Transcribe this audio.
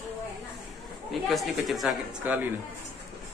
Ini case-nya kecil sakit sekali nih.